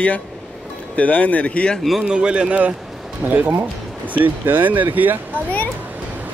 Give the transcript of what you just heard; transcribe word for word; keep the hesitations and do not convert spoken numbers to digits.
Te da energía. No, no huele a nada. ¿Me la como? Sí, te da energía. A ver.